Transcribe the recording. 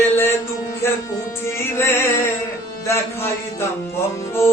পেলে দুঃখের কুঠিরে দেখাইতাম বক্ষ।